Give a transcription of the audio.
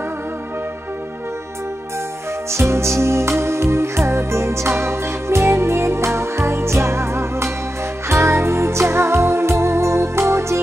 青青河边草，绵绵到海角，海角路不尽。